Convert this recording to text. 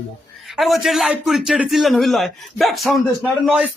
আমি বলছি লাইভ করিচ্ছে, এটা চিল্লান হইল, back sound this না, এটা নয়েজ।